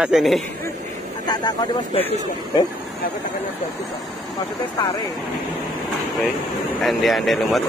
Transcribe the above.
Mas ini. Tak takoni Mas Bagus kok. Eh? Aku takoni Mas Bagus kok. Maksudnya stare. Oke, ande-ande lumut.